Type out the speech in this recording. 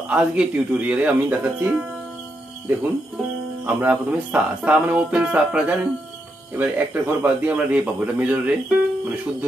আজকে টিউটোরিয়ালে আমি দেখাচ্ছি, দেখুন আমরা প্রথমে সা, সা মানে ওপেন সা আপনারা জানেন। এবার একটা ঘর বাদ দিয়ে আমরা রে পাবো, এটা মেজর রে মানে শুদ্ধ।